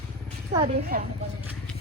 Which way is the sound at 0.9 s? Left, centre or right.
Right.